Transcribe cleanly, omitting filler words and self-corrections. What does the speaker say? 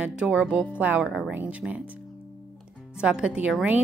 Adorable flower arrangement. So I put the arrangement.